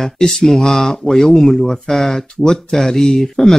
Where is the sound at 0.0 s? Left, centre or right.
Centre.